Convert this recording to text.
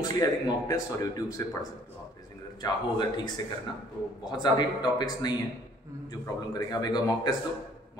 Mostly I think mock test और YouTube से पढ़ सकते हो आप रीजनिंग, अगर चाहो, अगर ठीक से करना तो। बहुत ज़्यादा टॉपिक्स नहीं है जो प्रॉब्लम करेंगे। आप एक बार मॉक टेस्ट दो।